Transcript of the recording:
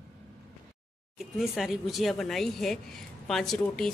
कितनी सारी गुजिया बनाई है, 5 रोटी।